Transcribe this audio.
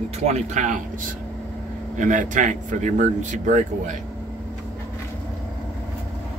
20 pounds in that tank for the emergency breakaway.